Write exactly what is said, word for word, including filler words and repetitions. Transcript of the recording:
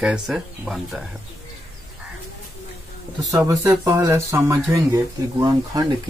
कैसे बनता है। तो सबसे पहले समझेंगे कि गुणनखंड।